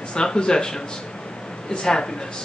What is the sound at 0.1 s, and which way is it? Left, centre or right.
A man's voice, left.